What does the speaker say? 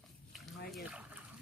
Ŋa̱c.